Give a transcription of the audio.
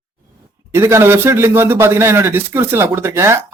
இதுக்கான website link வந்து பாத்தீங்கன்னா என்னோட டிஸ்கிரிப்ஷன்ல கொடுத்துருக்கேன்.